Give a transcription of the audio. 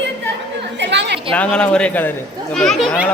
நாங்களாம் ஒரே கலரு. நாங்களாம்.